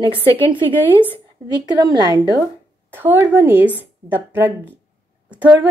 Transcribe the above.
Next, second figure is Vikram lander. Third one is the